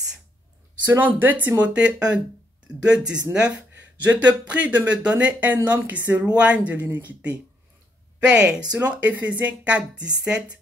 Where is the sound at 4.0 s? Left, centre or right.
Centre.